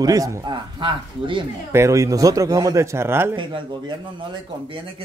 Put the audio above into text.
Turismo. Ajá, turismo. Pero ¿y nosotros que somos de Charrales? Pero al gobierno no le conviene que